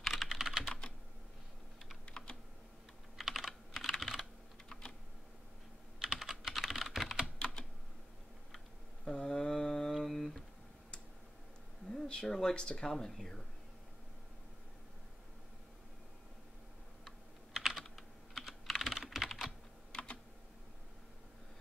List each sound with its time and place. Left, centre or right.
0.0 s computer keyboard: centre
2.0 s typing: centre
3.2 s computer keyboard: centre
6.1 s typing: centre
7.3 s computer keyboard: centre
9.0 s mantra: centre
11.9 s speech: centre
17.6 s computer keyboard: centre
17.8 s computer keyboard: centre
19.9 s typing: left